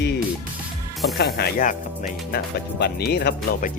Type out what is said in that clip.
ที่ ค่อนข้างหายากครับในณปัจจุบันนี้นะครับเราไป